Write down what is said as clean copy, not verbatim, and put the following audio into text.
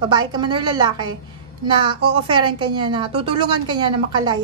Babae ka man or lalaki, na o-offeran ka niya na tutulungan ka niya na makalaya.